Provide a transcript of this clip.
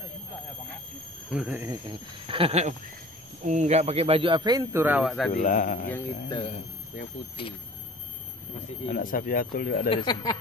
Enggak pakai baju adventure awak tadi. Yang hitam, yang putih. Masih anak Safiatul juga ada di sini.